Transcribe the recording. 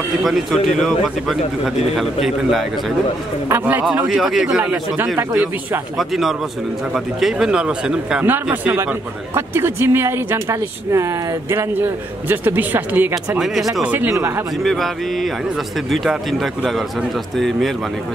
कति पनि चोटिलो, कति पनि दुःख दिने खालको केही पनि लागेको छैन। आफूलाई चुनौती कतिको लागेको छ जनताको यो विश्वासलाई? कति नर्भस हुनुहुन्छ, कति केही पनि नर्भस छैन। काम नर्भस नभए पनि कतिको जिम्मेवारी जनताले देलान जस्तो विश्वास लिएका छन्, त्यसलाई कसरी लिनुभएको? जिम्मेवारी होइन, जस्तै दुईटा तिनवटा कुरा गर्छन्, जस्तै मेयर भनेको।